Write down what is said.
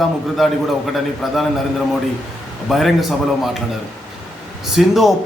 ఉగ్రదాడి కూడా ఒకటని ప్రధాని నరేంద్ర మోడీ బహిరంగ సభలో మాట్లాడారు. సింధు.